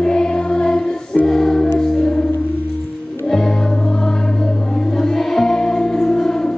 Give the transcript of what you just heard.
Cradle and the silver spoon, little boy blue and the man in the moon.